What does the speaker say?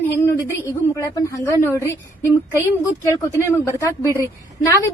ಹೆಂಗ್ ನೋಡಿದ್ರಿ, ಈಗೂ ಮುಕಳೆಪ್ಪನ್ ಹಂಗ ನೋಡ್ರಿ. ನಿಮ್ ಕೈ ಮುಗಿದ್ ಕೇಳ್ಕೊತೀನಿ, ನಿಮಗ್ ಬದುಕಾಕ್ ಬಿಡ್ರಿ. ನಾವ್.